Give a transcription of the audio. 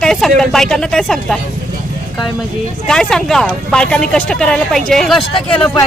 काय सांगताल बायकांना, काय सांगता? काय म्हणजे? काय सांगा, बायकांनी कष्ट करायला पाहिजे? कष्ट केलं पाहिजे.